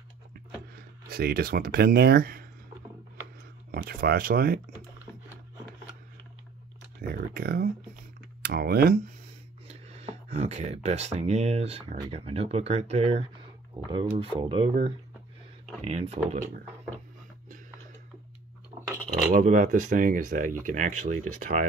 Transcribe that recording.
So you just want the pin there. Want your flashlight. There we go. All in. Okay, best thing is, I already got my notebook right there. Fold over, fold over, and fold over. What I love about this thing is that you can actually just tie